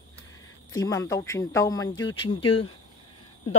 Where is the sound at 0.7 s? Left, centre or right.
Centre.